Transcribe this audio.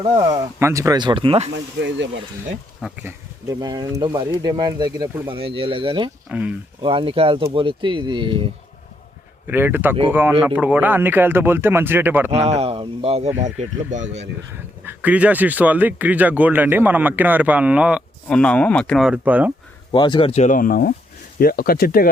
కూడా మంచి ప్రైస్ పడుతుందా? మంచి ప్రైజే పడుతుంది. ఓకే. డిమాండ్ మరీ డిమాండ్ తగ్గినప్పుడు మనం ఏం చేయలేం కానీ అన్ని కాయలతో పోలిస్తే ఇది రేటు తక్కువగా ఉన్నప్పుడు కూడా అన్ని కాయలతో పోలితే మంచి రేటే పడుతుంది. బాగా మార్కెట్లో బాగా వాల్యుయేషన్ ఉంది. క్రీజా సీడ్స్ వాళ్ళది క్రీజా గోల్డ్ అండి. మనం మక్కినవారిపాలెంలో ఉన్నాము. మక్కినవారిపాలెం వాసుగారి చేలో ఉన్నాము. ఒక చెట్టే.